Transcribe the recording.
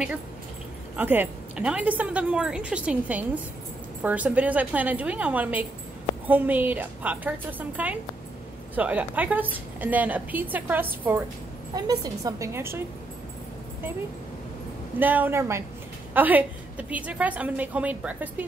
Maker. Okay, and now into some of the more interesting things. For some videos I plan on doing, I want to make homemade Pop-Tarts of some kind. So I got pie crust and then a pizza crust for, I'm missing something actually. Maybe? No, never mind. Okay, the pizza crust, I'm gonna make homemade breakfast pizza.